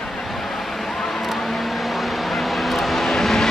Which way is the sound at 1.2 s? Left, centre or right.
Centre.